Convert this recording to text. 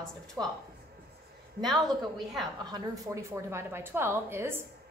Positive 12. Now look what we have. 144 divided by 12 is